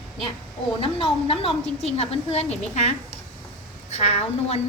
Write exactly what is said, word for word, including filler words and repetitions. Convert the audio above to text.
เนี่ยโอ้น้ำนมน้ำนมจริงๆค่ะเพื่อนๆเห็นไหมคะ ขาวนวล